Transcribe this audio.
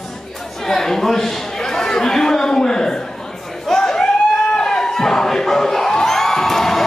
Is that English? We do have a winner. Bobby Bruno!